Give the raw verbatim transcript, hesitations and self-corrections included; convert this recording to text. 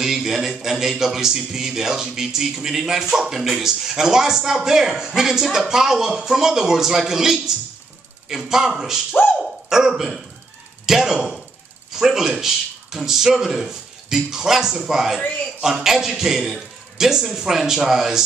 League, the N A double A C P, the L G B T community, man, fuck them niggas. And why stop there? We can take the power from other words like elite, impoverished, Woo! urban, ghetto, privileged, conservative, declassified, uneducated, disenfranchised.